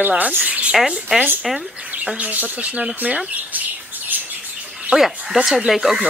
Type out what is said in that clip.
Aan. En wat was er nou nog meer? Oh ja, dat zei Blake ook nog.